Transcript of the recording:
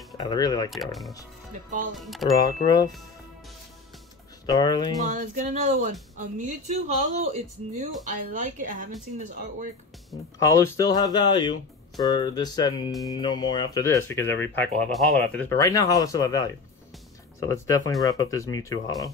I really like the art on this. They're falling. Rockruff. Starly. Come on, let's get another one. A Mewtwo Holo. It's new. I like it. I haven't seen this artwork. Holos still have value for this set and no more after this, because every pack will have a holo after this. But right now, holos still have value. So let's definitely wrap up this Mewtwo holo.